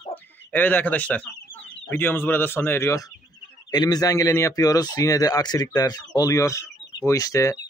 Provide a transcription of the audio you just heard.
Evet arkadaşlar, videomuz burada sona eriyor. Elimizden geleni yapıyoruz. Yine de aksilikler oluyor. Bu işte.